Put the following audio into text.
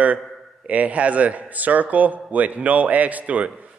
It has a circle with no X through it.